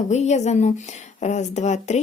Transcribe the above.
Вив'язано раз, два, три.